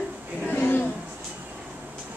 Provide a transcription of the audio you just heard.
Amen.